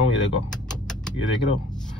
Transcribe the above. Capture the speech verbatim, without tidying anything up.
हूँ, ये देखो, ये देख रहे हो।